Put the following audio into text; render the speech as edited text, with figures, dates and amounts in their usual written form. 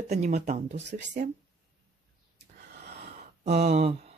Это нематантусы все.